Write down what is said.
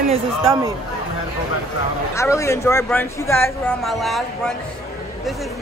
Is his stomach. I really enjoy brunch. You guys were on my last brunch. This is